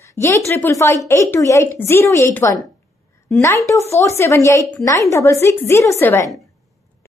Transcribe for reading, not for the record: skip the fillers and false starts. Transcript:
855828081, 9247896607.